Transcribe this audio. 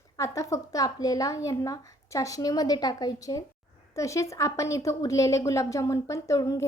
आता फक्त आपल्याला यांना चाशणीमध्ये टाकायचे. तसेच आपण इथं उरलेले गुलाबजामुन पण तळून.